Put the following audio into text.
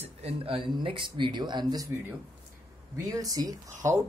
In next video and this video, we will see how